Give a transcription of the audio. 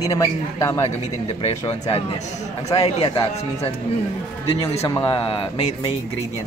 Hindi naman tama gamitin depression, sadness. Anxiety attacks, minsan dun yung isang mga, may gradient.